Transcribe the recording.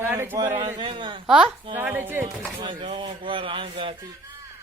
हा.